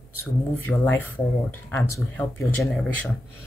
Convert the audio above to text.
to move your life forward and to help your generation.